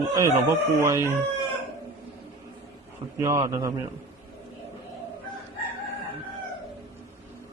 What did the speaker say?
เอ้ยหลวงพ่อกลวย สุดยอดนะครับเนี่ย